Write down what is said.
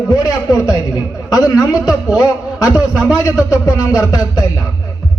ಗೋಡೆ ಹಾಕೊಳ್ತಾ ಇದೀವಿ. ಅದು ನಮ್ಮ ತಪ್ಪು ಅಥವಾ ಸಮಾಜದ ತಪ್ಪು ನಮ್ಗೆ ಅರ್ಥ ಆಗ್ತಾ ಇಲ್ಲ.